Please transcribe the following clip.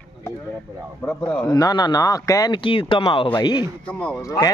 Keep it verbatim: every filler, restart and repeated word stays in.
बराबर। ना ना ना, कैन की कम आओ भाई। कम।